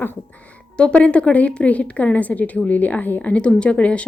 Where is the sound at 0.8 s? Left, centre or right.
Centre.